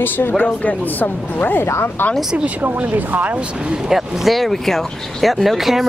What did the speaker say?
We should go get some bread. Honestly, we should go one of these aisles. Yep, there we go. Yep, no camera.